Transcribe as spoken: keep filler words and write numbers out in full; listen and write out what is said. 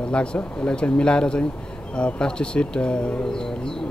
लाग्छ। यसलाई चाहिँ मिलाएर चाहिँ प्लास्टिक सिट।